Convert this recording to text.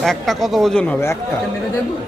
একটা কত ওজন হবে একটা? মেরে দেখবো।